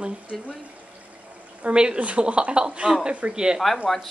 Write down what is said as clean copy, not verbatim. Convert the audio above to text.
Did we? Or maybe it was a while. Oh, I forget. I watched.